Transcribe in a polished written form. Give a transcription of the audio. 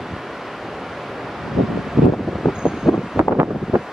(no speech)